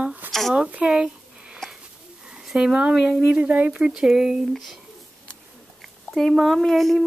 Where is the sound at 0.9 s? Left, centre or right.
Centre.